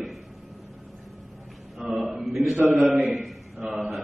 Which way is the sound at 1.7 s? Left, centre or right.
Centre.